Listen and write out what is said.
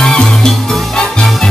(no speech)